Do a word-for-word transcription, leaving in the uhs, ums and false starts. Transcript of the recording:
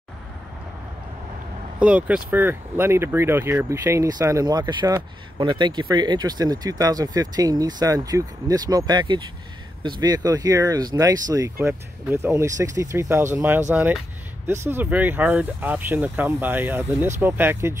Hello, Christopher. Lenny DeBrito here, Boucher Nissan in Waukesha. I want to thank you for your interest in the two thousand fifteen Nissan Juke Nismo package. This vehicle here is nicely equipped with only sixty-three thousand miles on it. This is a very hard option to come by. Uh, the Nismo package